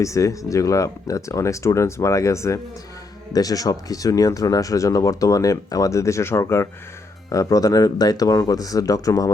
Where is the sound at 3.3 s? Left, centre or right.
Left.